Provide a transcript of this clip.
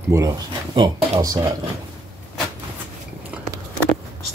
What else? Oh, outside.